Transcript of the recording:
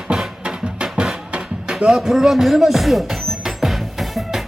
Daha program yeni başlıyor.